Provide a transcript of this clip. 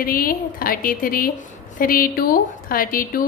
3 33, 3 2 32।